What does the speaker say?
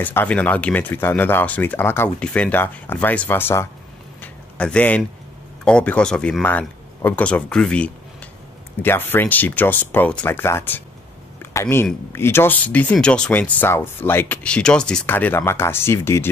Is having an argument with another housemate, Amaka would defend her and vice versa. And then, all because of a man, all because of Groovy, their friendship just spoiled like that. I mean, the thing just went south. Like, she just discarded Amaka as if they